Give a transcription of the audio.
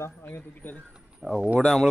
ഓടെ നമ്മൾ.